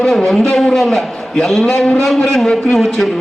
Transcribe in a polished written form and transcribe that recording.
ಒಂದ ಊರಲ್ಲ, ಎಲ್ಲ ಊರಾಗ ಬರೀ ನೌಕರಿ ಹುಚ್ಚಿಡ್ರು.